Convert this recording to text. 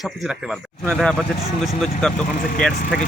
সবকিছু রাখতে পারবেন। এখানে দেখা পাচ্ছে সুন্দর সুন্দর জুতার দোকান আছে, ক্যাটস থেকে।